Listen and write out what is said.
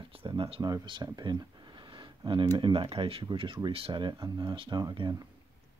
Then that's an overset pin, and in that case you will just reset it and start again.